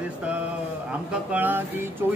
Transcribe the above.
दिसता आमकां कळ्ळां की 24.